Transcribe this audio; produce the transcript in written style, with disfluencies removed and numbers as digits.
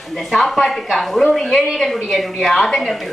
அந்த சாப்பாட்டுக்காக ஒரு ஒரு ஏழைகளுடைய ஆதங்கங்கள்.